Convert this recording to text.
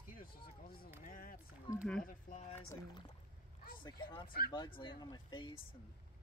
Mosquitoes, there's like all these little gnats and butterflies, like just like constant bugs landing on my face and.